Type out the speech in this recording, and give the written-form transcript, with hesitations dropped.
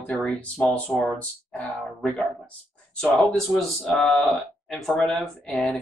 Theory Smallswords regardless. So I hope this was informative, and if